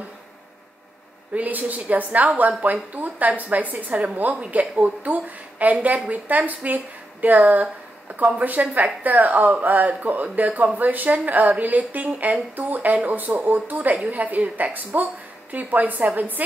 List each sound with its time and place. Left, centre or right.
1.3 s a woman's voice: right
8.2 s a woman's voice: right
8.7 s a woman's voice: right